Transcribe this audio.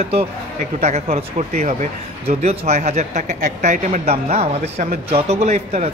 তো একটু টাকা খরচ করতেই হবে। যদিও 6000 টাকা একটা আইটেমের দাম না, আমাদের সামনে যতগুলো ইফতার আছে।